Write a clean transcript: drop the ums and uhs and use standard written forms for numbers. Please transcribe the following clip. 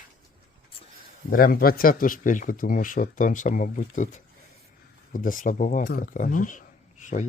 Беремо 20-ту шпильку, тому що тонша, мабуть, тут буде слабовата. Так, Так, ну. же ж. Що є?